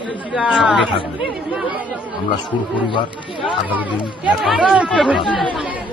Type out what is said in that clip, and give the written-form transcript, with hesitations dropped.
সঙ্গে থাকবেন। আমরা সুর পরিবার, আগামী দিন দেখা হচ্ছে খুব তাড়াতাড়ি।